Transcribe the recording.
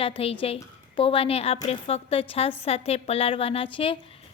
થઈ જાય. પૌવાને આપણે ફક્ત છાશ સાથે પલાળવાના છે.